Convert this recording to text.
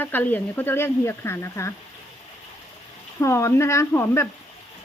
กะเหรี่ยงเนี่ยเขาจะเรียกเฮียค่ะนะคะ หอมนะคะ หอมแบบ